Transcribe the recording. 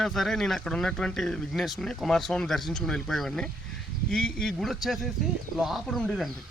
సరే నేను అక్కడ ఉన్నటువంటి విఘ్నేశ్వరుని, కుమారస్వామిని దర్శించుకుని వెళ్ళిపోయేవాడిని. ఈ గుడి వచ్చేసేసి లోపల ఉండేదండి.